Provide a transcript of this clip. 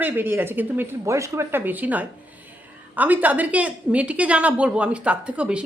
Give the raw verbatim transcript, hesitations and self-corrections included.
বেরিয়ে গেছে, কিন্তু মেয়েটির বয়স খুব একটা বেশি নয়। আমি তাদেরকে, মেয়েটিকে জানা বলবো, আমি তার থেকেও বেশি।